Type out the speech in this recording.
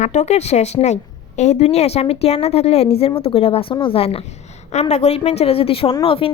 নাটকের শেষ নাই। এই দুনিয়ায় স্বামী টিয়া না থাকলে নিজের মতো করে বাঁচানো যায় না। আমরা গরিব মানুষেরা যদি স্বর্ণ।